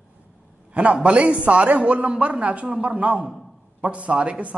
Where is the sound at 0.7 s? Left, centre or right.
Right.